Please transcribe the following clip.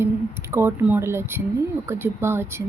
Coat model వచ్చింది, ఒక జుబ్బా వచ్చింది.